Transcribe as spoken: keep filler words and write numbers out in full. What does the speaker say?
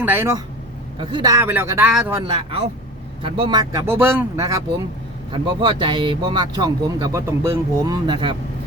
ไดเนาะ ก็คือด่าไปแล้วก็ด่าทอนละเอาขันบ่มักกับบ่เบิ้งนะครับผมขันบ่พอใจบ่มักช่องผมกับบ่ต้องเบิ้งผมนะครับ